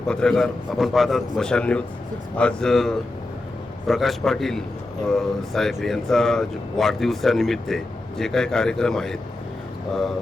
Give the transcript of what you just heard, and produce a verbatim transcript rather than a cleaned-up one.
पत्रकार, आपण पाहतात मशाल न्यूज. आज अ, प्रकाश पाटील अ, साहेब यांचा ज- वाढदिवसानिमित्त जे काही कार्यक्रम आहेत अ,